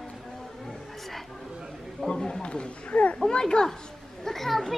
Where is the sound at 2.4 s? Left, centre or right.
Left.